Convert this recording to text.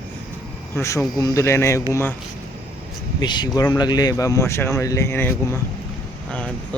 কোনো সময় ঘুম দিলে এনে ঘুমা, বেশি গরম লাগলে বা মশা কামড়াইলে এনে ঘুমা। আর।